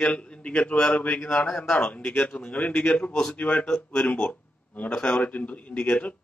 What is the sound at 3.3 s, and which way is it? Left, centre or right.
A man's voice, left.